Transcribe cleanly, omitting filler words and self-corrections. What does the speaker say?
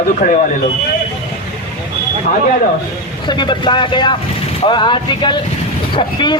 खड़े वाले लोग आगे आ जाओ। से भी बतलाया गया और आर्टिकल 26।